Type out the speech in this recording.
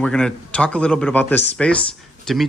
We're going to talk a little bit about this space.